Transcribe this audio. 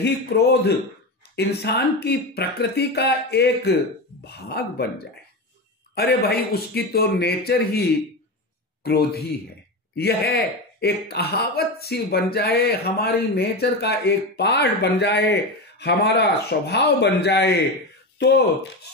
ही क्रोध इंसान की प्रकृति का एक भाग बन जाए, अरे भाई उसकी तो नेचर ही क्रोधी है, यह एक कहावत सी बन जाए, हमारी नेचर का एक पार्ट बन जाए, हमारा स्वभाव बन जाए, तो।